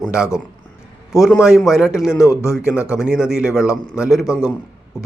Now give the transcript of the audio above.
ഉണ്ടാകും. പൂർണ്ണമായും വയനാട്ടിൽ നിന്ന് ഉദ്ഭവിക്കുന്ന കബനി നദിയിലെ വെള്ളം നല്ലൊരു പങ്കും.